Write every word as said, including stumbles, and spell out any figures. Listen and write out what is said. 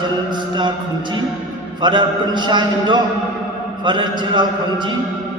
Star Khongji, Father Prinshai Indo, Father Gerald Khongji.